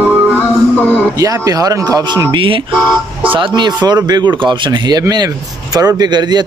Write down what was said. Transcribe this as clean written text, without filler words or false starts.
यहाँ पे हॉर्न का ऑप्शन भी है, साथ में ये फॉरवर्ड बैकवर्ड का ऑप्शन है। अब मैंने फॉरवर्ड पे कर दिया।